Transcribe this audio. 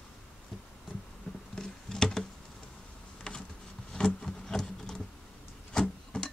(no speech)